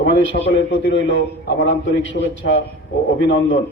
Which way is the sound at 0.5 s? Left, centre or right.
Left.